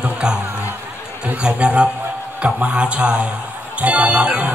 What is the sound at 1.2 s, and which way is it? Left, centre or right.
A man's voice, centre.